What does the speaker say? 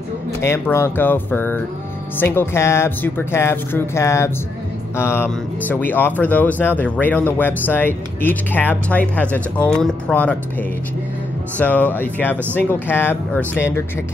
and Bronco for single cab, SuperCabs, crew cabs. So we offer those now. They're right on the website. Each cab type has its own product page. So if you have a single cab or a standard